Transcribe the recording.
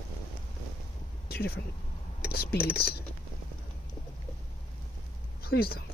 Two different speeds. Please don't.